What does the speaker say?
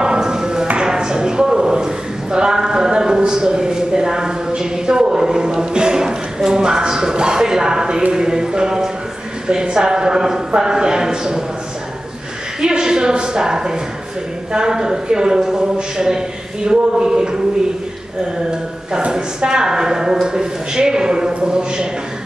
Una ragazza di colore, tra l'altro ad agosto diventeranno genitori di un bambino e un maschio caffè latte, io divento nonna, pensate quanti anni sono passati. Io ci sono stata in Africa, intanto perché volevo conoscere i luoghi che lui calpestava, il lavoro che faceva, volevo conoscere.